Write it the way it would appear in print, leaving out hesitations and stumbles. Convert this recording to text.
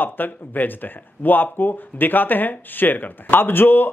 आप तक भेजते हैं, वो आपको दिखाते हैं, शेयर करते हैं। अब जो